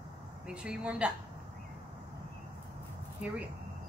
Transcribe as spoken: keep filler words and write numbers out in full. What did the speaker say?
Make sure you warmed up. Here we go.